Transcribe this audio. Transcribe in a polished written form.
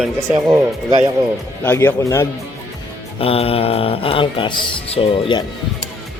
Kasi ako, kagaya ko, lagi ako aangkas. So, yan.